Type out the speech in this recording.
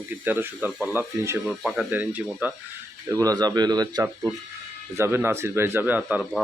13 সুতার পাল্লা, ফিনিশের পাকা 1.5 ইঞ্চি মোটা। এগুলো যাবে এগুলো চাঁদপুর যাবে, নাসির ভাই যাবে। আর তার।